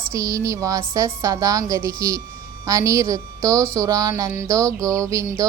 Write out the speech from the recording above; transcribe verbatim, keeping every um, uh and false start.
Srinivasa சதாங்கதிஹி. அநிருத்தோ சுரானந்தோ கோவிந்தோ.